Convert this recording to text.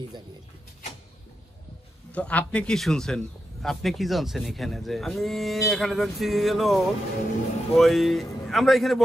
জানি আর কি। তো আপনি কি শুনছেন, আপনি কি জানছেন এখানে যে? আমি এখানে জানছি হলো ওই আমরা এখানে।